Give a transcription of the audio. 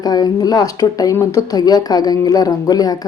ಆಗಂಗಿಲ್ಲ, ಅಷ್ಟು ಟೈಮ್ ಅಂತೂ ತೆಗಿಯೋಕ್ಕಾಗಂಗಿಲ್ಲ ರಂಗೋಲಿ ಹಾಕಕ್ಕೆ.